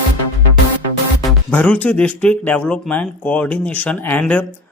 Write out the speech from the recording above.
Bharuch District Development Coordination and